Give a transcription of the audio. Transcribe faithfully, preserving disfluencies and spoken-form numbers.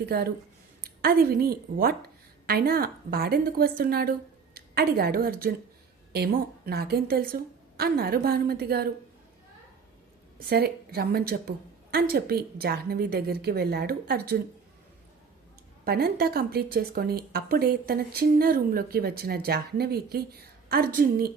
గారు. అది విని వాట్, అయినా వాడెందుకు వస్తున్నాడు అడిగాడు అర్జున్. ఏమో నాకేం తెలుసు అన్నారు భానుమతి గారు. సరే రమ్మని చెప్పు అని చెప్పి జాహ్నవి దగ్గరికి వెళ్ళాడు అర్జున్. పనంతా కంప్లీట్ చేసుకొని అప్పుడే తన చిన్న రూంలోకి వచ్చిన జాహ్నవికి అర్జున్ని.